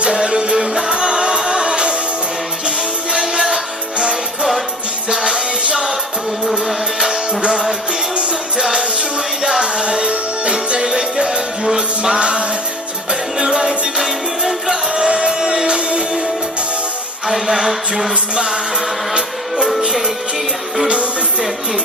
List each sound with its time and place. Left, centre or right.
0.0 s music: right; by 0.9 s centre
0.9 s music: right
5.0 s music: right
6.4 s music: centre
8.1 s music: right
8.5 s music: centre
9.6 s music: right
14.9 s music: right
17.2 s a sound: centre
18.3 s music: right